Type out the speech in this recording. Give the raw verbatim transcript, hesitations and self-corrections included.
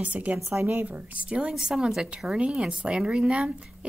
Against thy neighbor. Stealing someone's attorney and slandering them.